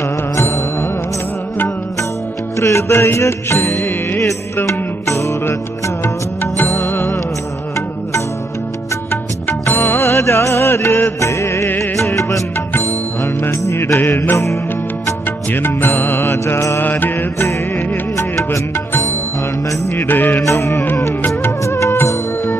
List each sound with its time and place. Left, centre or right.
0.4 s music: left
2.6 s music: left
6.0 s music: left
6.7 s music: left
9.1 s music: left
9.8 s music: left
12.8 s music: left
13.9 s music: left
14.3 s music: left
15.5 s music: left
16.7 s mantra: left
18.1 s music: left
19.9 s music: left
20.4 s music: left